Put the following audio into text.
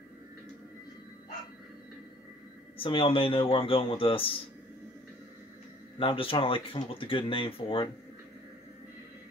Some of y'all may know where I'm going with this. Now I'm just trying to like come up with a good name for it.